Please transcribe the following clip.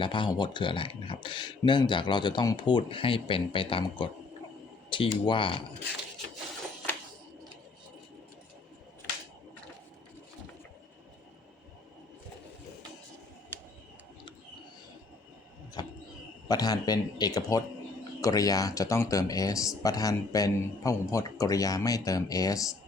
และพหูพจน์คืออะไรนะครับ เนื่องจากเราจะต้องพูดให้เป็นไปตามกฎ ที่ว่า ครับ ประธานเป็นเอกพจน์กริยาจะต้องเติม s ประธานเป็นพหูพจน์กริยาไม่เติม s